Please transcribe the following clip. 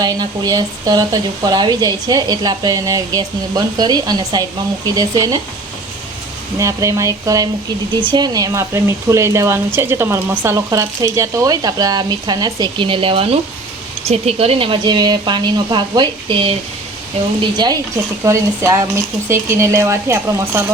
રાઈના કુળિયા તરત જ ઉપર આવી જાય છે, એટલે આપણે એને ગેસને બંધ કરી અને સાઈડમાં મૂકી દેશું એને. ને આપણે એમાં એક કઢાઈ મૂકી દીધી છે અને એમાં આપણે મીઠું લઈ લેવાનું છે. જો તમારો મસાલો ખરાબ થઈ જતો હોય તો આપણે આ મીઠાને શેકીને લેવાનું, જેથી કરીને એમાં જે પાણીનો ભાગ હોય તે ઉડી જાય. જેથી કરીને આ મીઠું શેકીને લેવાથી આપણો મસાલો.